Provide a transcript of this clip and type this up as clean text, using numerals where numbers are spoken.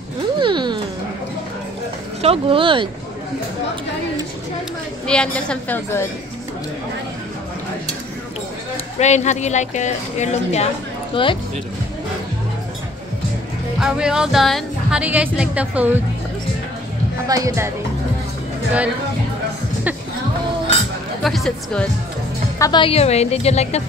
Mmm. So good. Leanne doesn't feel good. Rain, how do you like your lumpia? Good? Are we all done? How do you guys like the food? How about you, Daddy? Good? Of course it's good. How about you, Rain? Did you like the